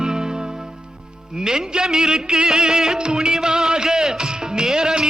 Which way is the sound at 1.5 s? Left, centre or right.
Centre.